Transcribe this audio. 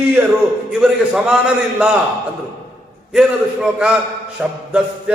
ಇವರಿಗೆ ಸಮಾನರಿಲ್ಲ ಅಂದ್ರು. ಏನದು ಶ್ಲೋಕ? ಶಬ್ದಸ್ಯ.